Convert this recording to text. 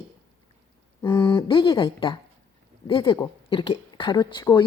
4개가 있다. 4제곱 이렇게 가로치고.